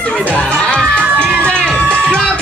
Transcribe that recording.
DJ.